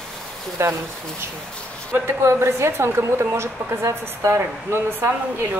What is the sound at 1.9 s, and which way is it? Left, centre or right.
A woman's voice, right.